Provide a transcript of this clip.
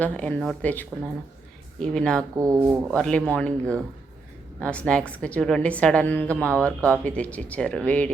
ఎన్నో తెచ్చుకున్నాను. ఇవి నాకు ఎర్లీ మార్నింగ్ నా స్నాక్స్కి. చూడండి, సడన్గా మా వారు కాఫీ తెచ్చిచ్చారు వేడి.